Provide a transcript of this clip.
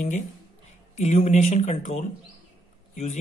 Illumination control using.